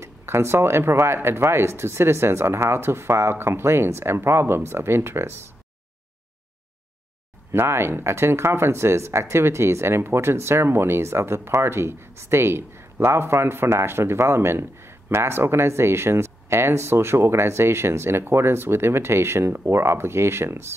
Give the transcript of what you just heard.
Consult and provide advice to citizens on how to file complaints and problems of interest. 9. Attend conferences, activities, and important ceremonies of the party, state, Lao Front for National Development, mass organizations, and social organizations in accordance with invitation or obligations.